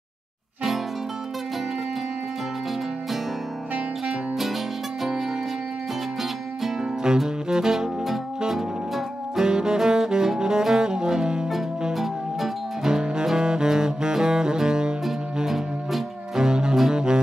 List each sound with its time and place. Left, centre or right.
6.6 s music: centre
11.9 s music: centre